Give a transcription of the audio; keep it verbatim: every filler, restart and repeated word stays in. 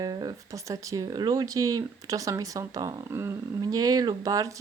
W postaci ludzi. Czasami są to mniej lub bardziej.